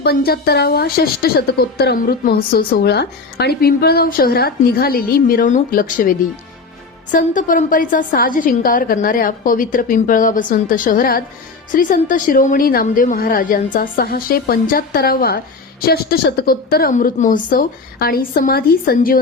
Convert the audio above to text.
75वा षष्ठ शतकोत्तर अमृत महोत्सव सोहळा आणि पिंपळगाव शहरात निघालेली मिरवणूक लक्षवेधी. संत परंपरेचा साज शृंगार करणाऱ्या पवित्र पिंपळगाव बसवंत शहरात श्री संत शिरोमणी नामदेव महाराज यांचा 675वा षष्ठ शतकोत्तर अमृत महोत्सव आणि समाधी संजीवन.